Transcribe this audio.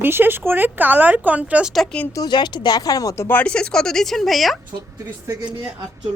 বিশেষ করে কালার কন্ট্রাস্টটা কিন্তু জাস্ট দেখার মতো। বডি সাইজ কত দিচ্ছেন ভাইয়া? 36 থেকে নিয়ে 48।